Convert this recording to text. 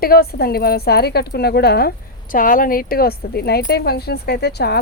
నీట్గా వస్తుందండి. మనం శారీ కట్టుకున్నా కూడా చాలా నీట్గా వస్తుంది. నైట్ టైం ఫంక్షన్స్కి అయితే చాలా.